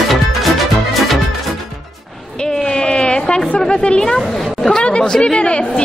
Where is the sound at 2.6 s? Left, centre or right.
Centre.